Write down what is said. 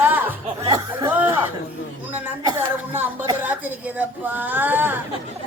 ஐயோ, உன்னை நம்பி வேற இன்னும் 50 ராத்திரி இருக்குதப்பா.